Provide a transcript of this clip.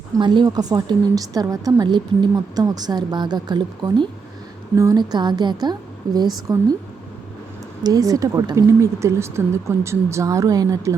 మళ్ళీ ఒక 40 మినిట్స్ తర్వాత మళ్ళీ పిండి మొత్తం ఒకసారి బాగా కలుపుకొని నూనె కాగాక వేసుకొని, వేసేటప్పుడు పిండి మీకు తెలుస్తుంది కొంచెం జారు అయినట్లు.